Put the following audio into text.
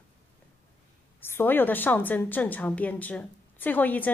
所有的上针正常编织，最后一针。